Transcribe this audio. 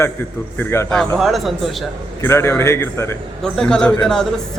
ಆಗ್ತಿತ್ತು ತಿರುಗಾಟ ಎಲ್ಲ? ಬಹಳ ಸಂತೋಷ. ಕಿರಾಡಿ ಅವರು ಹೇಗಿರ್ತಾರೆ? ದೊಡ್ಡ ಕಲಾವಿದನಾದರೂ.